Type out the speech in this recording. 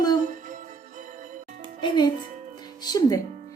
Evet, şimdi.